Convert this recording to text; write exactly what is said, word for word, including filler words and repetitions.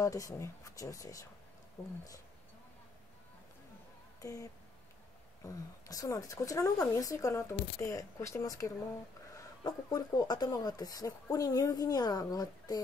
ですね。府中聖書で、うん、そうなんです。こちらの方が見やすいかなと思ってこうしてますけども、まあ、ここにこう頭があってですね、ここにニューギニアがあって。